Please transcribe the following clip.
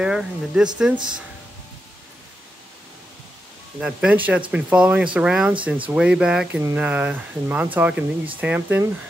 There in the distance. And that bench that's been following us around since way back in Montauk in the East Hampton.